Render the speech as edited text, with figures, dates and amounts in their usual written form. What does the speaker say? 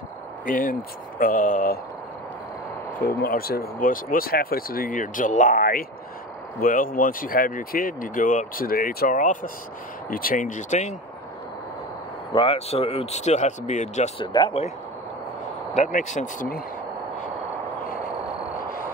In what's halfway through the year? July. Well, once you have your kid, you go up to the HR office, you change your thing, right? So it would still have to be adjusted that way. That makes sense to me.